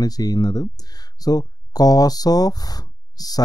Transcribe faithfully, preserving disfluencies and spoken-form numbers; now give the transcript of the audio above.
ചെയ്യുന്നത്. So cos of.